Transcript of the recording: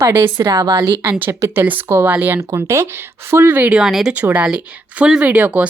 పడేసి రావాలి అని చెప్పి తెలుసుకోవాలి అనుకుంటే ఫుల్ వీడియో అనేది చూడాలి. ఫుల్ వీడియో కోసం.